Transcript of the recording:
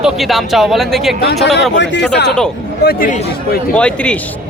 তো কি দাম চাও বলেন দেখি, একটু ছোট করে বলেন, ছোট ছোট। 35। 35।